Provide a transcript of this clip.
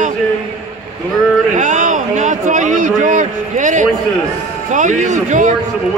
Third and Now it's all you, George. Get it. It's all you, George.